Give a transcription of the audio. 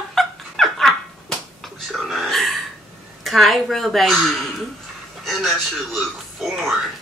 What's your name? Kyra, baby. And that shit look foreign.